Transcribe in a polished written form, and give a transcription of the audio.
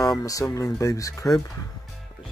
I'm assembling baby's crib.